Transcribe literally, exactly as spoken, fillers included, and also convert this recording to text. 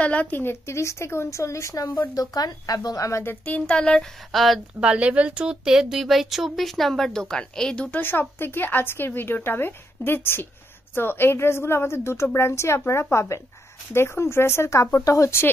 তলা তিনের তিরিশ থেকে উনচল্লিশ নম্বর দোকান এবং আমাদের তিন তলার বা লেভেল টু তে দুই বাই চব্বিশ নাম্বার দোকান। এই দুটো শপ থেকে আজকের ভিডিওটা আমি দিচ্ছি। তো এই ড্রেসগুলো আমাদের দুটো ব্রাঞ্চে আপনারা পাবেন। দেখুন, ড্রেসের কাপড়টা হচ্ছে।